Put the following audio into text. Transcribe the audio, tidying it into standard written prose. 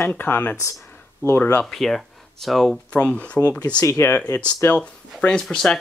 10 Comets loaded up here. So from what we can see here, it's still frames per second.